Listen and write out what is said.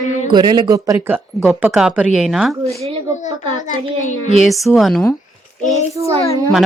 గొర్రెల గొప్ప కాపరి అయిన గొర్రెల గొప్ప కాపరి అయిన యేసు అను యేసు అను. మన.